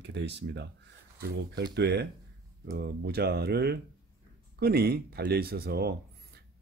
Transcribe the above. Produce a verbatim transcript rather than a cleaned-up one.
이렇게 되어 있습니다. 그리고 별도의 어, 모자를 끈이 달려 있어서.